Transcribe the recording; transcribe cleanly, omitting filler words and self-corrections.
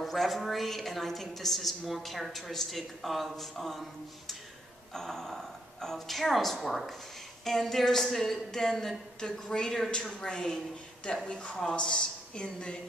Reverie, and I think this is more characteristic of Carol's work. And there's the greater terrain that we cross in the